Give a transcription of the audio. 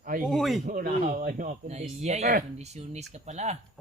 Ay, Uy! Nahawa yung kondisyon. Ay, kondisyonis ka pala.